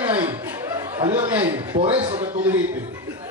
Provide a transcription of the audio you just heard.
Ahí. Ayúdame ahí. Por eso que tú dijiste.